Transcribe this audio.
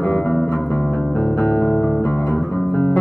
(no speech)